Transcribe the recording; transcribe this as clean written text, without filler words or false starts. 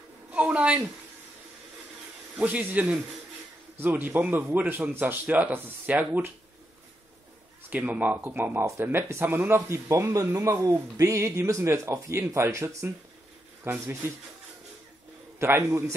Oh nein! Wo schieße ich denn hin? So, die Bombe wurde schon zerstört, das ist sehr gut. Jetzt gehen wir mal, gucken wir mal auf der Map. Jetzt haben wir nur noch die Bombe Nummer B, die müssen wir jetzt auf jeden Fall schützen. Ganz wichtig. 3 Minuten.